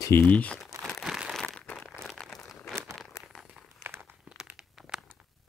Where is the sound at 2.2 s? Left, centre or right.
Centre.